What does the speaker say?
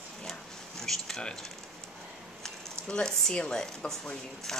Yeah. Where's to cut it? Let's seal it before you.